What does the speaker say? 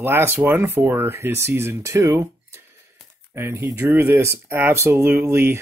Last one for his season 2. And he drew this absolutely